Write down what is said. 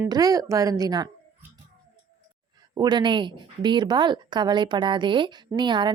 என்று வருந்தினான். உடனே பீர்பால், கவலைப்படாதே, நீ.